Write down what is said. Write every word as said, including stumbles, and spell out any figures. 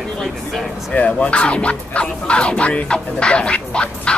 Yeah, one, two, three, and then back.